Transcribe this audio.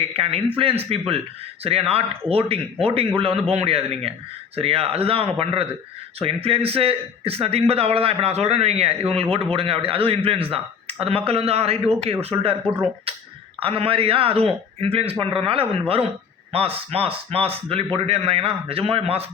Can influence people, சரியா? Not voting. ஓட்டிங்குள்ளே வந்து போக முடியாது நீங்கள், சரியா? அதுதான் அவங்க பண்ணுறது. So influence it's nothing but அவ்வளோதான். இப்போ நான் சொல்கிறேன்னு வைங்க, இவங்களுக்கு ஓட்டு போடுங்க அப்படி, அதுவும் இன்ஃப்ளூயன்ஸ் தான். அது மக்கள் வந்து ஆ ரைட் ஓகே இவர் சொல்லிட்டார் போட்டுருவோம், அந்த மாதிரி தான். அதுவும் இன்ஃப்ளூயன்ஸ் பண்ணுறதுனால வரும். Mass mass mass சொல்லி போட்டுகிட்டே இருந்தாங்கன்னா நிஜமாவே மாஸ்.